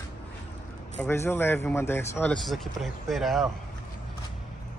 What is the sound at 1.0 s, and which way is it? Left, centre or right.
Speech, centre.